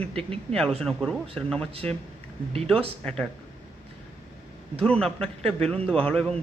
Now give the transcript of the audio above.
Technique নিয়ে আলোচনা করব, সেটার নাম হচ্ছে ডিডস অ্যাটাক। ধরুন আপনাকে একটা বেলুন দেওয়া হলো এবং